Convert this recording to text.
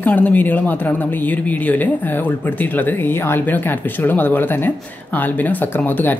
കാണുന്ന മീനുകൾ മാത്രമാണ് നമ്മൾ ഈ ഒരു വീഡിയോയിൽ ഉൾപ്പെടുത്തിയിട്ടുള്ളത്. ഈ ആൽബിനോ കാറ്റ്ഫിഷുകളും അതുപോലെ തന്നെ ആൽബിനോ സക്കർമൗത്ത് കാറ്റ്.